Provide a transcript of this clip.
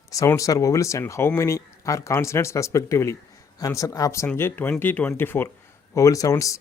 Sounds are vowels and how many are consonants respectively? Answer option A, 20, 24 vowel sounds.